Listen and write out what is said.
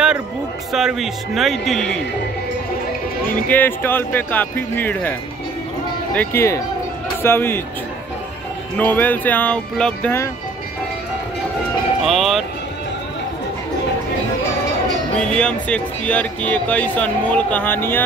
Book service नई दिल्ली, इनके stall पे काफ़ी भीड़ है। देखिए सभी नोवेल्स यहाँ उपलब्ध हैं और विलियम शेक्सपियर की 21 अनमोल कहानियाँ।